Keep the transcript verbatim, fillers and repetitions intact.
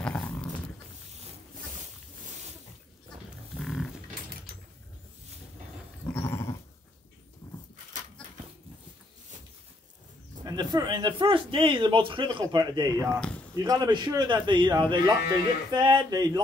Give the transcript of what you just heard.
And the, fir- and the first day is the most critical part of the day. Uh, you gotta be sure that they uh, they they get fed, they.